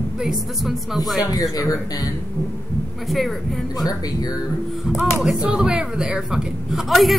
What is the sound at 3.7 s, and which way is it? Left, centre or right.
Speech, left.